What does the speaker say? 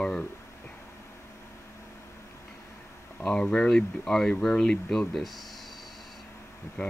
I rarely build this. Okay.